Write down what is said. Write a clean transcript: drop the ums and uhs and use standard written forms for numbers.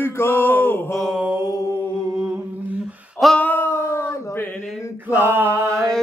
Go home. I've been inclined.